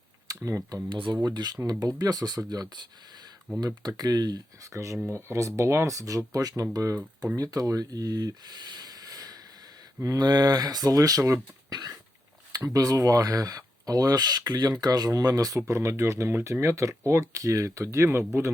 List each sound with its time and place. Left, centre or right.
0.3 s a sound: right
0.9 s speech: right
1.2 s speech: right
4.7 s speech: right
15.6 s speech: right